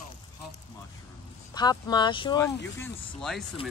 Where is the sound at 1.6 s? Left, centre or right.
Centre.